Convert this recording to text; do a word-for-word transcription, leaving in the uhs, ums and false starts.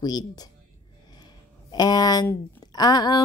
Squid. And uh,